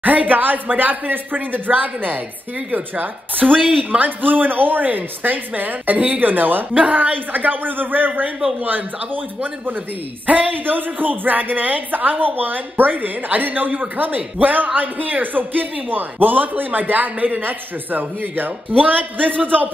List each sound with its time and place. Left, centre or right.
0.0 s a woman's voice: right
6.7 s a woman's voice: right